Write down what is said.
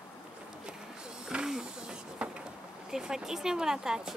Ty fotíš nebo natáčíš?